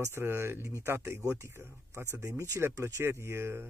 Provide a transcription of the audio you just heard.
Noastră limitată, egotică, față de micile plăceri.